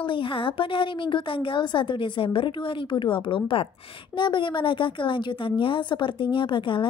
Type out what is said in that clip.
Leha pada hari Minggu tanggal 1 Desember 2024. Nah, bagaimanakah kelanjutannya? Sepertinya bakalan